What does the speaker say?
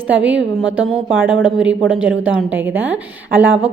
అవి మొత్తము పాడవడం, విరిగిపోవడం జరుగుతూ ఉంటాయి కదా. అలా.